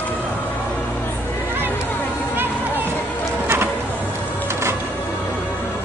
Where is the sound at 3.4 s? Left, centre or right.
Right.